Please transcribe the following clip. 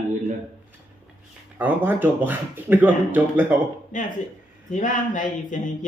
อื่นเด้อ เอาบ้านจบบ่ครับนึกว่ามันจบแล้ว เนี่ยสิว่างไหนอีกสิให้เขี